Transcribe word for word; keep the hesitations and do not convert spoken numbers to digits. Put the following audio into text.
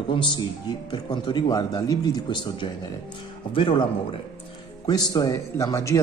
Consigli per quanto riguarda libri di questo genere, ovvero l'amore. Questo è La magia.